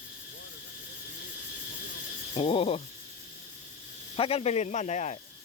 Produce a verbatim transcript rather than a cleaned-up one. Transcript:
โอ้ พากันไปเรียนบ้านไหนอ้าย?